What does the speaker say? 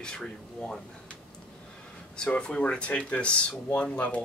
3, 1. So if we were to take this one level